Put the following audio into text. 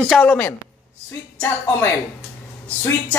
Child O' Mine. Sweet Child O' Mine. Sweet.